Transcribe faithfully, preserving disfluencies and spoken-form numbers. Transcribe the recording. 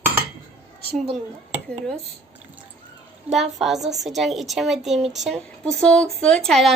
Şimdi bunu da yapıyoruz. Ben fazla sıcak içemediğim için Bu soğuk su çaydan.